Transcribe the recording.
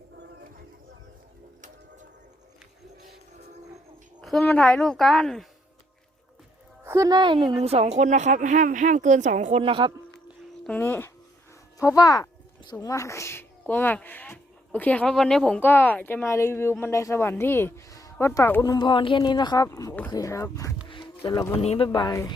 ขึ้นมาถ่ายรูปกัน ขึ้นได้1 ถึง 2 คนนะครับ ห้ามเกิน2 คนนะครับ ตรงนี้ เพราะว่าสูงมาก กลัวมาก โอเคครับ วันนี้ผมก็จะมารีวิวบันไดสวรรค์ที่วัดป่าอุทุมพรแค่นี้นะครับ โอเคครับสำหรับวันนี้บ๊ายบาย